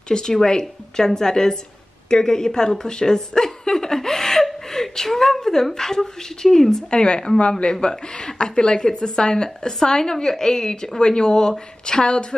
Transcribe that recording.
Just you wait, Gen Zers, go get your pedal pushers. Do you remember them? Pedal pusher jeans. Anyway, I'm rambling, but I feel like it's a sign of your age when your childhood